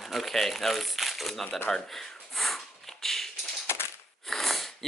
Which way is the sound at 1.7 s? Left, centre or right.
Centre.